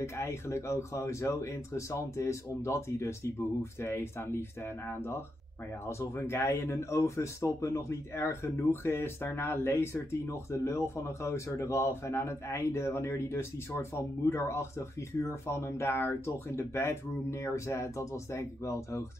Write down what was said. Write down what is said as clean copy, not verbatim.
Eigenlijk ook gewoon zo interessant is, omdat hij dus die behoefte heeft aan liefde en aandacht. Maar ja, alsof een guy in een oven stoppen nog niet erg genoeg is. Daarna lasert hij nog de lul van een gozer eraf. En aan het einde, wanneer hij dus die soort van moederachtig figuur van hem daar toch in de bedroom neerzet. Dat was denk ik wel het hoogtepunt.